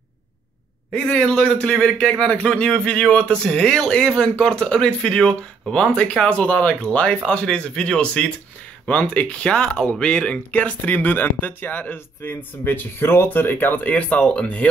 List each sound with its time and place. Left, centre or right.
0.9 s a man's voice: centre
10.8 s speech: left
13.8 s speech: left